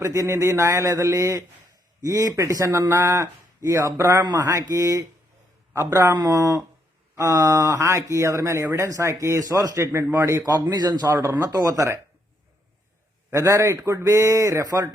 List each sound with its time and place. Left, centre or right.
0.0 s a man's voice: right
13.3 s speech: right